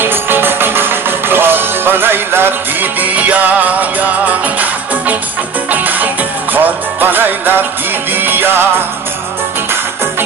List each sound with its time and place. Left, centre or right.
0.0 s music: right